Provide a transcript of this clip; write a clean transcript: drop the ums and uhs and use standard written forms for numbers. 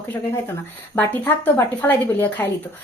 শখে খাইতো না, বাটি থাকতো বাটি ফালাই দিবে লিয়া খাই লিত।